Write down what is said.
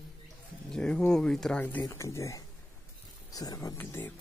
जय हो वीतराग देव की जय, सर्वज्ञ देव।